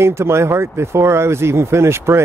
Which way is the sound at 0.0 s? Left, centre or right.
Right.